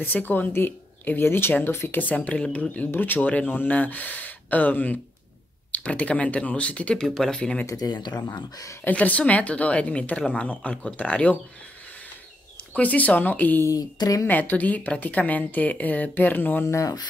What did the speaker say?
Secondi e via dicendo finché sempre il bruciore non praticamente non lo sentite più, poi alla fine mettete dentro la mano. E il terzo metodo è di mettere la mano al contrario. Questi sono i tre metodi praticamente per non